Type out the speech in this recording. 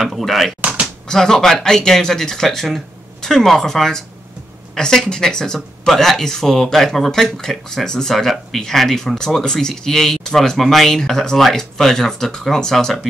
All day. So it's not bad. 8 games added to collection, 2 microphones, a second Kinect sensor, but that is my replacement Kinect sensor, so that'd be handy from. So I want the 360e to run as my main, as that's the latest version of the console, so that'd be